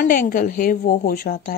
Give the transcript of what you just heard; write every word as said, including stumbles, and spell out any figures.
Angle है वो हो जाता है।